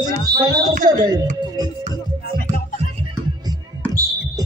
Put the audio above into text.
6 by number 7.